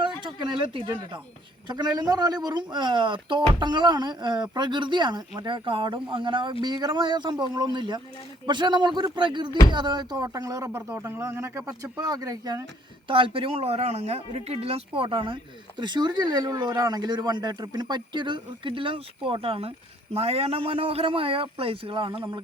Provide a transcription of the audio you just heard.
ചൊക്കനയിൽ എത്തിയിട്ടുണ്ട് കേട്ടോ. ചൊക്കനയിൽ എന്ന് പറഞ്ഞാൽ വെറും തോട്ടങ്ങളാണ്, പ്രകൃതിയാണ്, മറ്റേ കാടും അങ്ങനെ ഭീകരമായ സംഭവങ്ങളൊന്നുമില്ല. പക്ഷേ നമ്മൾക്കൊരു പ്രകൃതി, അതായത് തോട്ടങ്ങൾ, റബ്ബർ തോട്ടങ്ങൾ, അങ്ങനെയൊക്കെ പച്ചപ്പ് ആഗ്രഹിക്കാൻ താല്പര്യമുള്ളവരാണെങ്കിൽ ഒരു കിടിലൻ സ്പോട്ടാണ്. തൃശ്ശൂർ ജില്ലയിലുള്ളവരാണെങ്കിൽ ഒരു വൺ ഡേ ട്രിപ്പിന് പറ്റിയൊരു കിടിലൻ സ്പോട്ടാണ്. നയനമനോഹരമായ പ്ലേസുകളാണ് നമ്മൾ.